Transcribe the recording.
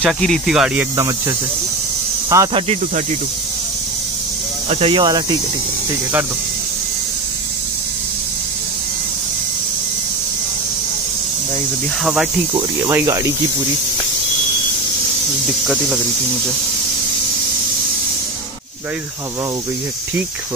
चकी रही थी गाड़ी एकदम अच्छे से। हाँ 32। अच्छा ये वाला ठीक है, ठीक है, ठीक है, कर दो। गाइस अभी हवा ठीक हो रही है भाई गाड़ी की, पूरी दिक्कत ही लग रही थी मुझे। गाइस हवा हो गई है ठीक।